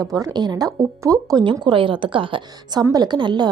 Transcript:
போகிறேன். ஏனெண்டா உப்பு கொஞ்சம் குறையிறதுக்காக. சம்பலுக்கு நல்ல.